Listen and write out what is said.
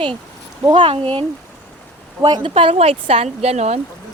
Eh. Buhangin. White, parang white sand, ganon.